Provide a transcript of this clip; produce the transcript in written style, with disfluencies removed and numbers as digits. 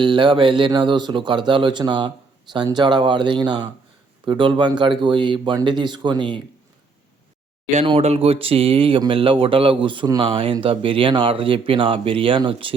మెల్లగా బయలుదేరిన దోస్తులు, కడ్తాల్ వచ్చిన సంచాడ వాడదిగిన పెట్రోల్ బంక్ కాడికి పోయి బండి తీసుకొని బిర్యానీ హోటల్కి వచ్చి ఇక మెల్లగా హోటల్లో కూర్చున్నా. ఇంత బిర్యానీ ఆర్డర్ చెప్పిన బిర్యానీ వచ్చి.